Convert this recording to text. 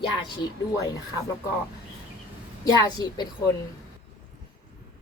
ย่าชิด้วยนะครับ แล้วก็ ย่าชิเป็นคน